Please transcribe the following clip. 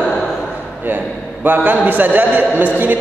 Ya. Bahkan bisa jadi meski ini.